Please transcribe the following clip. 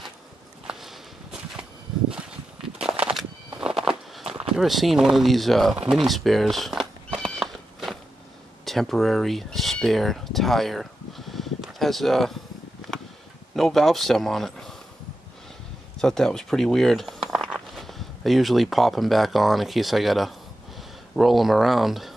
Never seen one of these Minispares. Temporary spare tire. It has no valve stem on it. Thought that was pretty weird. I usually pop them back on in case I gotta roll them around.